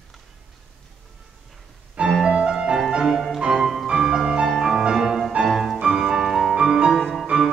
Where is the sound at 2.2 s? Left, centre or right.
Right.